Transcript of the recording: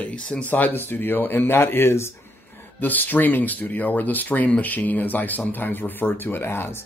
Inside the studio, and that is the streaming studio, or the stream machine as I sometimes refer to it as.